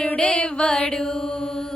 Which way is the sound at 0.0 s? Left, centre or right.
Left.